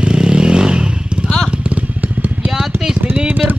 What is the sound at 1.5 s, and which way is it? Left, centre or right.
Vehicle, right.